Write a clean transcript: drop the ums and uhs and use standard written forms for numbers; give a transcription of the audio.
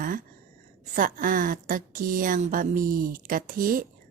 สะอาดตะเกียงบะหมี่กะทิ